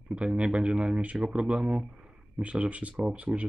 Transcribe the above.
Tutaj nie będzie najmniejszego problemu. Myślę, że wszystko obsłuży.